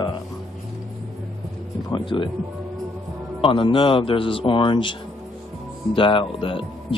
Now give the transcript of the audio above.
Point to it. On the nub, there's this orange dial that you